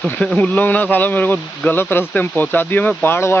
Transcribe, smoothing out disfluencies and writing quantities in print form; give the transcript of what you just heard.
तो उन लोग ना साला मेरे को गलत रास्ते में पहुंचा दिए, मैं पहाड़ वहाड़।